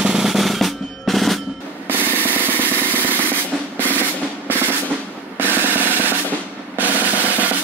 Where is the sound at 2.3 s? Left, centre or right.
Right.